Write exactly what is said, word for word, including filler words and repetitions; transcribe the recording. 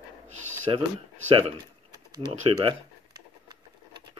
Seven? Seven. Not too bad. It's